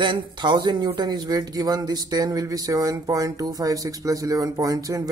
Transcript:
Then 1000 Newton is weight given, this 10 will be 7.256 plus 11.3, and